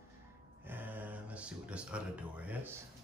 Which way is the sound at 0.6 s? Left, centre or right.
Centre.